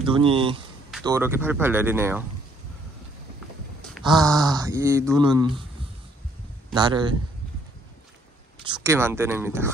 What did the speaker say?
눈이 또 이렇게 팔팔 내리네요. 아, 이 눈은 나를 죽게 만드냅니다.